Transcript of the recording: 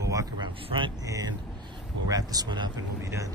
We'll walk around front and we'll wrap this one up and we'll be done.